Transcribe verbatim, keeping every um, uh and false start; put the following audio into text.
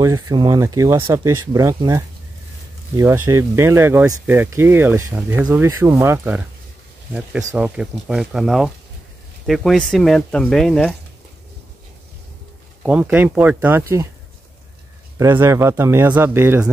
Hoje filmando aqui o assa-peixe branco, né? E eu achei bem legal esse pé aqui, Alexandre. Resolvi filmar, cara. Né, pessoal que acompanha o canal, ter conhecimento também, né? Como que é importante preservar também as abelhas, né?